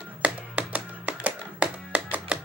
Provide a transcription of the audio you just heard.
(no speech)